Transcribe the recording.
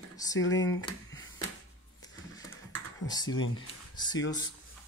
Sealing seals.